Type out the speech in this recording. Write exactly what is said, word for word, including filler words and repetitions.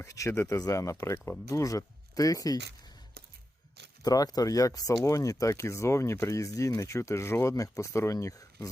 Чи Д Т З, наприклад. Дуже тихий трактор як в салоні, так і ззовні при їзді не чути жодних посторонніх.